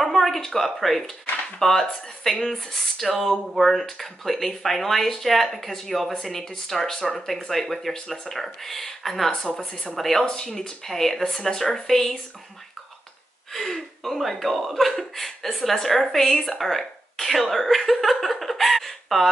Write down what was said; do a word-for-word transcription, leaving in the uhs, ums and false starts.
Our mortgage got approved, but things still weren't completely finalised yet because you obviously need to start sorting things out with your solicitor, and that's obviously somebody else you need to pay the solicitor fees. Oh my god. Oh my god. The solicitor fees are a killer. But